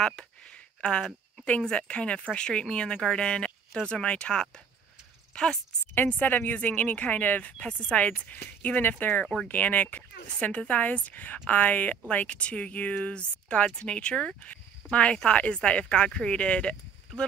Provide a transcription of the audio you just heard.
Things that kind of frustrate me in the garden. Those are my top pests. Instead of using any kind of pesticides, even if they're organic synthesized, I like to use God's nature. My thought is that if God created little